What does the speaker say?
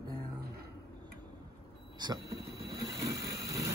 Down. So.